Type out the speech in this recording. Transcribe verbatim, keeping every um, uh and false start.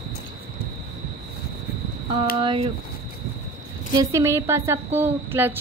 और जैसे मेरे पास आपको क्लच।